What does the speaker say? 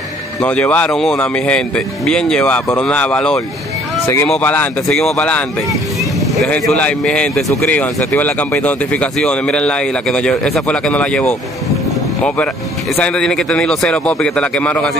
Nos llevaron una, mi gente. Bien llevada, pero nada, valor. Seguimos para adelante, seguimos para adelante. Dejen su like, mi gente, suscríbanse, activen la campanita de notificaciones. Miren la isla que nos llevó. Esa fue la que nos la llevó. Vamos a ver. Esa gente tiene que tener los ceros, Popi, que te la quemaron así.